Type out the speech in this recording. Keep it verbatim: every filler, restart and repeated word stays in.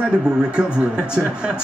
Incredible recovery to,